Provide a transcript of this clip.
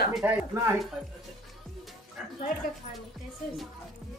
मिठाई ना ही खाए। बैठ के खाएंगे कैसे?